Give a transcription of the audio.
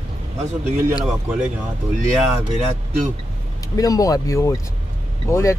Nga so tokelia na bacollègue nanga, tolia pela tout. Bino mbongo ya bureau ti bolia.